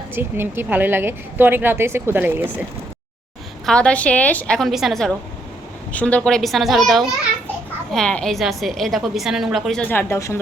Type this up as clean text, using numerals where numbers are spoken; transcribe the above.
নিমকি ভালোই লাগে। তো অনেক রাতে এসে ক্ষুধা লেগে গেছে। খাওয়া দাওয়া শেষ, এখন বিছানা ঝাড়ো, সুন্দর করে বিছানা ঝাড়ু দাও। হ্যাঁ এই যে আছে, এই দেখো বিছানা নোংরা করেছো, ঝাড় দাও সুন্দর।